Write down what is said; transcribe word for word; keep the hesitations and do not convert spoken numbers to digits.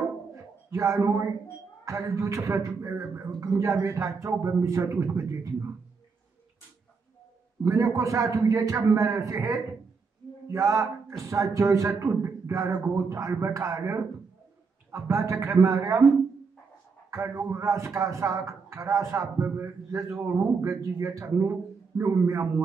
ጃንሆይ ከልዩ ጽሕፈት ግምጃ ቤታቸው በሚሰጡት በጀት ነው። መነኮሳቱ እየጨመረ ሲሄድ ያ እሳቸው የሰጡት ዳረጎት አልበቃ አለ። አባ ተክለ ማርያም ከልዑል ራስ ካሳ ከራስ አበበ እየዞሩ ደጅ እየጠኑ ነው የሚያሟ።